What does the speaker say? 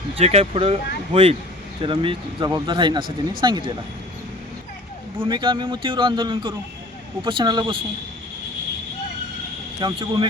जे काय पुढं होईल त्याला मी जबाबदार राहीन असं त्यांनी सांगितलेलं आहे. भूमिका आम्ही मग तीव्र आंदोलन करू, उपोषणाला बसू, ही आमची भूमिका.